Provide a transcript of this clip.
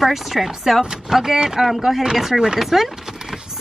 First trip. So I'll go ahead and get started with this one.